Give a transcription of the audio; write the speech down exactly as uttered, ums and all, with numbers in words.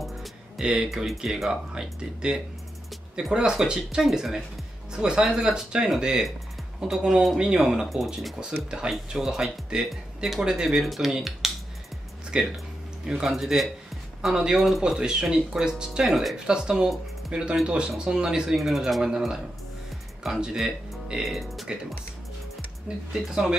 えー、距離計が入っていて、でこれがすごいちっちゃいんですよね。すごいサイズがちっちゃいので、本当このミニマムなポーチにこうスッて入っちょうど入って、でこれでベルトにつけるという感じで、あのディオールのポーチと一緒に、これちっちゃいのでふたつともベルトに通してもそんなにスリングの邪魔にならないような感じで、えー、つけてます。で、っていったそのベ